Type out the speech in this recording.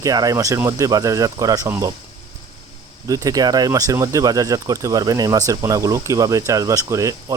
2.5 মাসের মধ্যে বাজারজাত করা সম্ভব। 2 থেকে 2.5 মাসের মধ্যে বাজারজাত করতে পারবেন এই মাছের পোনাগুলো। কীভাবে চাষবাস করে।